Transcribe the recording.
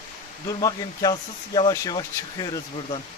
Durmak imkansız. Yavaş yavaş çıkıyoruz buradan.